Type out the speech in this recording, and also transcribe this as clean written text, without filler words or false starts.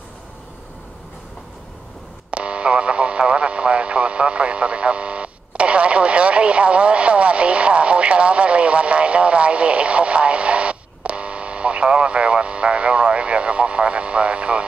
สุวรรณภูมิ Tower Smile 203 สวัสดีครับ Smile 203 Tower สวัสดีค่ะ Hold short of runway 19 right via Echo 5 Hold short runway 19 right via Echo 5 Smile 2.